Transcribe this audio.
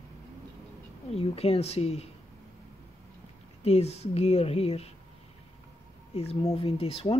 You can see this gear here is moving this one.